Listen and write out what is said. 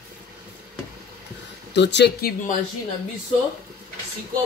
Totie cube Maggi na biso sikoyo.